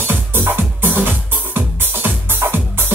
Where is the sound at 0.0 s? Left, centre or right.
Right.